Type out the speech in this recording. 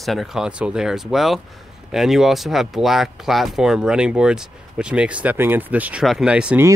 Center console there as well. And you also have black platform running boards, which makes stepping into this truck nice and easy.